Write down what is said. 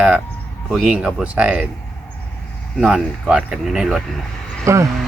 ผู้หญิงกับผู้ชายนอนกอดกันอยู่ในรถนั่นล่ะ เออ